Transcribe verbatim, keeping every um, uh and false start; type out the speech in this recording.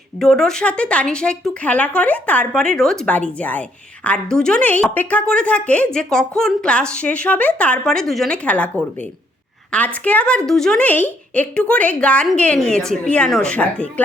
ডোডোর সাথে তানিশা একটু খেলা করে, তারপরে রোজ বাড়ি যায়। আর দুজনেই অপেক্ষা করে থাকে যে কখন ক্লাস শেষ হবে, তারপরে দুজনে খেলা করবে। আজকে আবার দুজনেই একটু করে গান গেয়ে নিয়েছে পিয়ানোর সাথে।